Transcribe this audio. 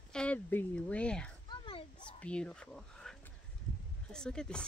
Everywhere. It's beautiful. Let's look at the